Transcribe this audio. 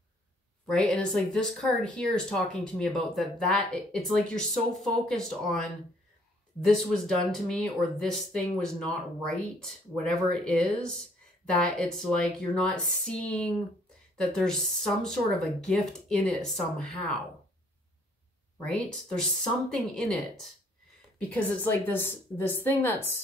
Right? And it's like this card here is talking to me about that it's like you're so focused on this was done to me or this thing was not right, whatever it is, that it's like you're not seeing that there's some sort of a gift in it somehow, right? There's something in it because it's like this thing that's